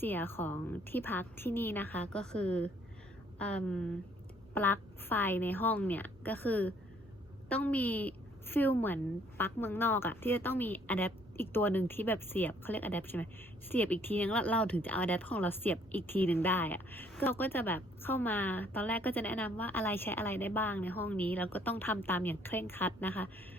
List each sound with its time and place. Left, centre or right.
0.0 s a woman's voice: centre